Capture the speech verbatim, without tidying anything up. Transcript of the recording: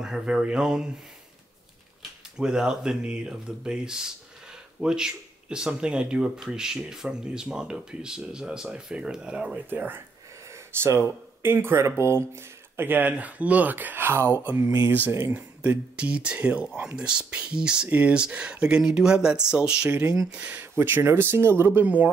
Her very own without the need of the base, which is something I do appreciate from these Mondo pieces as I figure that out right there. So incredible. Again, look how amazing the detail on this piece is. Again, you do have that cel shading, which you're noticing a little bit more.